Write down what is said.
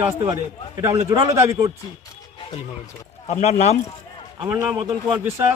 আসতে পারে, এটা আমরা জোরালো দাবি করছি। আপনার নাম? আমার নাম মদন কুমার বিশ্বাস।